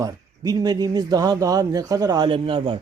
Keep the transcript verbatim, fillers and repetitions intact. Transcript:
Bilmediğimiz daha daha ne kadar alemler var.